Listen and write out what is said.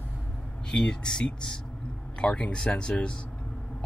Heated seats, parking sensors,